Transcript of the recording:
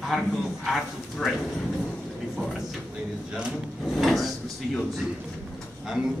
Article 3 before us. Ladies and gentlemen. Yes, Mr. Hughes. I move.